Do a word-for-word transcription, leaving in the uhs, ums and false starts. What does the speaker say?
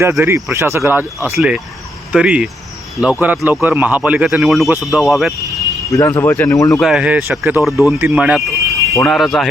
जरी प्रशासक राज असले तरी लवकरात लवकर महापालिकेच्या निवडणुकासुद्धा व्हाव्यात. विधानसभेच्या निवडणुका हे शक्यतोवर दोन तीन महिन्यात होणारच आहे.